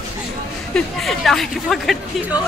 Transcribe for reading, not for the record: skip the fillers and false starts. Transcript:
Tight पकड़ती हो।